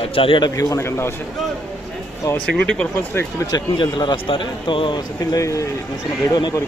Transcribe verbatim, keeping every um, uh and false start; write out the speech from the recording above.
ଚାରିଆଡ଼େ ଭ୍ୟୁ ମାନେ କେନ୍ତା ଅଛେ। ସିକ୍ୟୁରିଟି ପର୍ପଜ୍ରେ ଆକ୍ଚୁଆଲି ଚେକିଂ ଚାଲିଥିଲା ରାସ୍ତାରେ, ତ ସେଥିର୍ଲାଗି ମୁଁ ସେନ ଭିଡ଼ିଓ ନାଇଁ କରି।